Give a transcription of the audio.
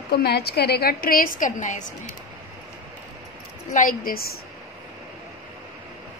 को मैच करेगा, ट्रेस करना है इसमें, लाइक this.